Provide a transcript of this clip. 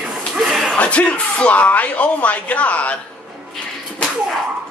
I didn't fly! Oh my god!